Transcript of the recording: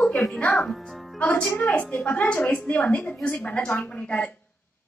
எப்படின்னா, அவர் சின்ன வயசுலயே 15 வயசுலயே வந்து இந்த மியூசிக் பேண்ட்ல ஜாயின் பண்ணிட்டாரு.